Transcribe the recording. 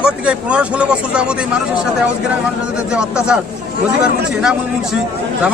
থেকে 15-16 বছর যাবত এই মানুষের সাথে, আউশগ্রামের মানুষের সাথে যে অত্যাচার, মজিবার মুন্সি, এনামুল মুন্সি।